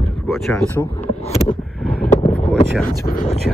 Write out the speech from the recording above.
We've got a chance though. We've got a chance, we've got a chance.